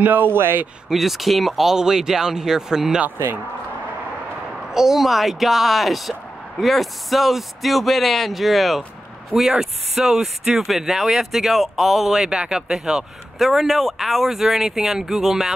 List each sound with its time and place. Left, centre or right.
0.0 s speech: right
0.8 s speech: centre
4.6 s speech: centre